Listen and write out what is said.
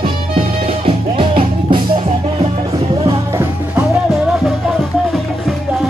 Deja la tristeza, saca la ansiedad, ábrele la puerta a la felicidad.